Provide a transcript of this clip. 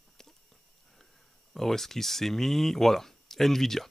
Où est-ce qu'il s'est mis? Voilà, Nvidia.